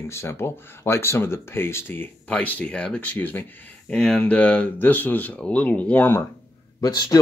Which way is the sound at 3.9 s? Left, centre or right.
Centre.